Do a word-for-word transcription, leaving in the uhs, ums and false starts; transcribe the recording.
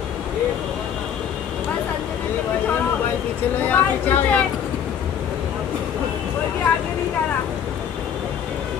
बस अंजलि मोबाइल पीछे लो यार, पीछे आओ यार। कोई भी आगे नहीं जाना।